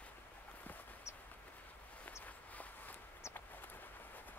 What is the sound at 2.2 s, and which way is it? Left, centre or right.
Walk, centre.